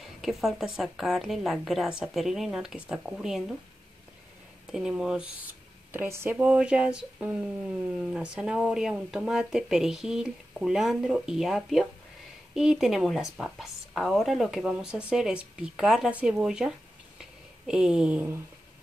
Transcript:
Que falta sacarle la grasa perirrenal que está cubriendo. Tenemos 3 cebollas, una zanahoria, un tomate, perejil, culantro y apio. Y tenemos las papas. Ahora lo que vamos a hacer es picar la cebolla en